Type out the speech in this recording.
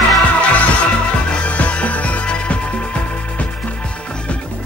(no speech)